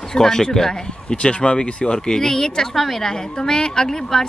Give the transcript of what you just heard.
कौशिक का है। ये चश्मा भी किसी और के? नहीं, ये चश्मा मेरा है, तो मैं अगली बार।